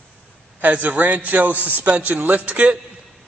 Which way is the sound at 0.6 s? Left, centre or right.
Right.